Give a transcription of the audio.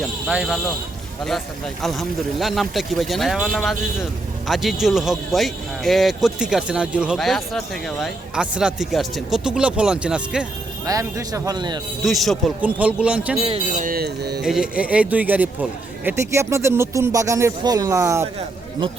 ভাই ভালো, ভালো আছেন ভাই? আলহামদুলিল্লাহ। নামটা কি ভাই জানেন? ভাই আমার নাম আজিজুল। আজিজুল হক ভাই। কোথেকে আসছেন আজিজুল হক ভাই? ভাই আসরা থেকে ভাই। আসরা থেকে আসছেন। কতগুলো ফল আনছেন আজকে? ভাই আমি 200 ফল নিয়ে আসছি। 200 ফল। কোন ফলগুলো আনছেন? এই যে ভাই, এই যে। এই যে এই দুই গাড়ি ফল। এটা কি আপনাদের নতুন বাগানের ফল না নতুন?